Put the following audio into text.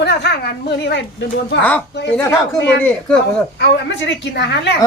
แนวทางอันมื้อนี้ไว้โดนๆพ่อ เอานี่แนวทางคือมื้อนี้คือ เอามันสิได้กินอาหารแรก